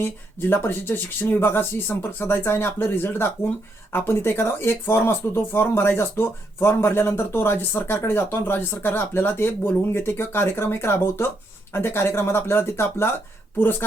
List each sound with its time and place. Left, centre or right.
0.0 s speech: left